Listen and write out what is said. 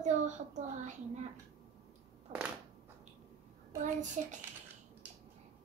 حطوها هنا. وهذا الشكل.